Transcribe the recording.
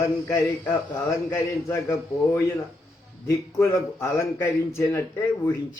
అలంకరించకపోయిన దిక్కులకు అలంకరించినట్టే ఊహించారు.